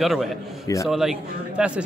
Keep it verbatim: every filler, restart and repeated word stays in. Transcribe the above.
Other way. Yeah. So like that's the